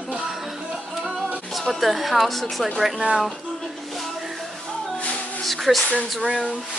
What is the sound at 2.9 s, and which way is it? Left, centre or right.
Speech, centre.